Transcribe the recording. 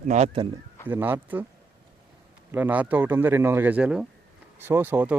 North అండి. ఇది north. ఇలా నార్త్ ఒకటి ఉంది 200 గజాలు. So south.